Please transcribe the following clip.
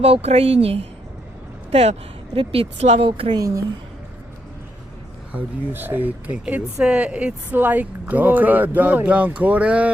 Україні. Tell, repeat, слава Україні. How do you say thank you? It's like glory. Glory. Dankore.